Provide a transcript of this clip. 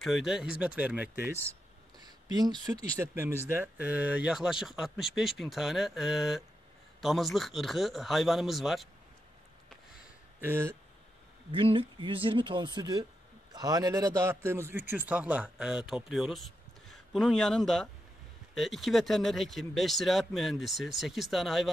Köyde hizmet vermekteyiz. 1000 süt işletmemizde yaklaşık 65 bin tane damızlık ırkı hayvanımız var. Günlük 120 ton sütü hanelere dağıttığımız 300 tankla topluyoruz. Bunun yanında 2 veteriner hekim, 5 ziraat mühendisi, 8 tane hayvan